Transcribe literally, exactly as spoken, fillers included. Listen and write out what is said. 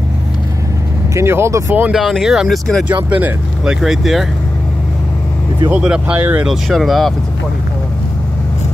Can you hold the phone down here? I'm just gonna jump in it, like right there. If you hold it up higher, it'll shut it off. It's a funny phone.